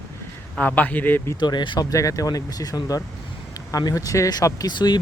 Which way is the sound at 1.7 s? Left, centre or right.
Left.